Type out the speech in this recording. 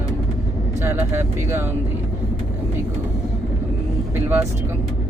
చాలా హ్యాపీగా ఉంది. మీకు బిల్వాష్టకం.